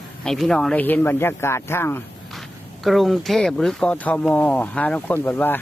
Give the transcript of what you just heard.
ให้พี่น้องได้เห็นบรรยากาศทางกรุงเทพหรือกทม หาลางคนบอกว่า